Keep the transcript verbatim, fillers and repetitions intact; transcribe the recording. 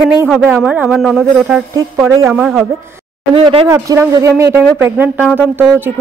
এখানেই হবে আমার, আমার ননদের ওঠার ঠিক পরেই আমার হবে। আমি ওটাই ভাবছিলাম যদি আমি এই টাইমে প্রেগনেন্ট না হতাম তো চিকু।